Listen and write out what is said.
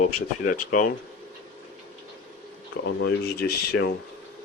Przed chwileczką. Tylko ono już gdzieś się.